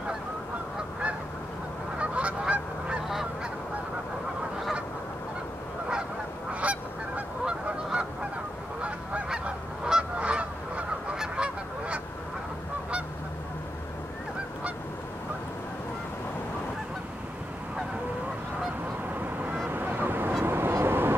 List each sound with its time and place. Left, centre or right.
2.0 s goose: centre
6.6 s goose: centre
19.7 s honk: right